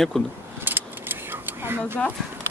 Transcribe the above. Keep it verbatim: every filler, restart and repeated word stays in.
Некуда. А назад?